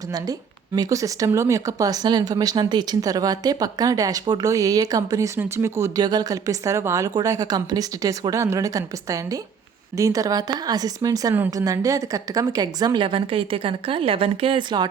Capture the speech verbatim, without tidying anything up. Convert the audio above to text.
ఉంటుందండి. మీకు సిస్టంలో మీ యొక్క పర్సనల్ ఇన్ఫర్మేషన్ అంతా ఇచ్చిన తర్వాతే పక్కన డాష్బోర్డ్లో ఏ ఏ కంపెనీస్ నుంచి మీకు ఉద్యోగాలు కల్పిస్తారో వాళ్ళు కూడా ఆ యొక్క కంపెనీస్ డీటెయిల్స్ కూడా అందులోనే కనిపిస్తాయండి. దీని తర్వాత అసెస్మెంట్స్ అని ఉంటుందండి. అది కరెక్ట్గా మీకు ఎగ్జామ్ లెవెన్కి అయితే కనుక లెవెన్కే స్లాట్.